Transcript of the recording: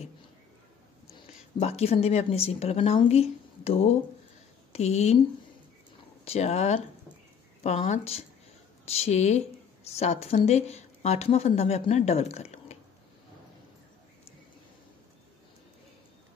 बाकी फंदे मैं अपने सिंपल बनाऊंगी। 2 3 4 5 6 7 फंदे, आठवां फंदा मैं अपना डबल कर लूंगी।